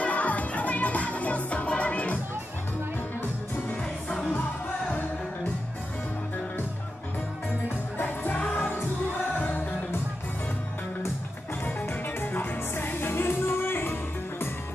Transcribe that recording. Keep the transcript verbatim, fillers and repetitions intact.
Standing in the rain.